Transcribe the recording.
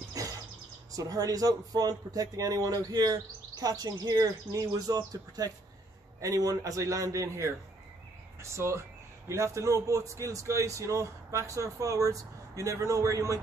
So the hurley is out in front, protecting anyone out here, catching here, knee was up to protect anyone as I land in here. So you'll have to know both skills, guys, you know, backs or forwards. You never know where you might